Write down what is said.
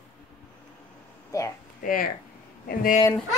There. There. And then.